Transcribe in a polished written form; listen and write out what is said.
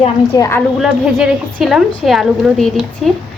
আমি যে আলুগুলো ভেজে রেখেছিলাম সেই আলুগুলো দিয়ে দিচ্ছি।